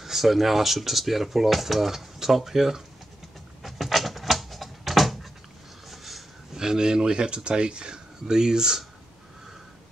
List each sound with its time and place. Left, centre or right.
0.0 s speech: centre
3.6 s a sound: centre
6.6 s speech: centre